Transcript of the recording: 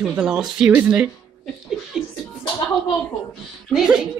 The last few, isn't he? Is that the whole bowl full? Nearly.